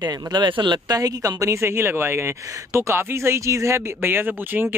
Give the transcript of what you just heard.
हैं, मतलब ऐसा लगता है कि कंपनी से ही लगवाए गए हैं। तो काफ़ी सही चीज़ है। भैया से पूछेंगे।